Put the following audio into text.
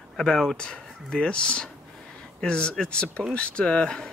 About this is it's supposed to